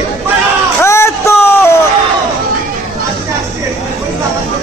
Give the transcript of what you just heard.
এই তো।